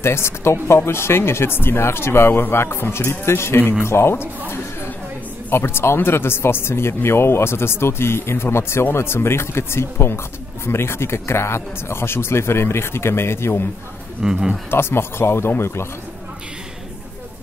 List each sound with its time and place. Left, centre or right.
0.0 s speech: left
5.5 s speech: left
14.2 s speech: centre
14.7 s speech: left